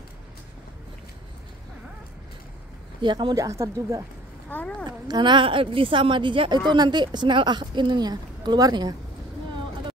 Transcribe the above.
Ya, kamu di achter juga. Karena Lisa sama Dija itu nanti snel ininya keluarnya.